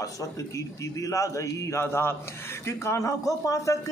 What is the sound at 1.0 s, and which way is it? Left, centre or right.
Speech, left.